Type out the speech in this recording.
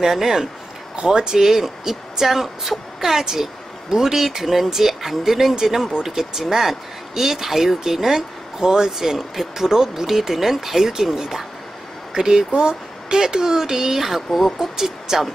보면은 거진 잎장 속까지 물이 드는지 안 드는지는 모르겠지만 이 다육이는 거진 100% 물이 드는 다육이입니다. 그리고 테두리하고 꼭지점.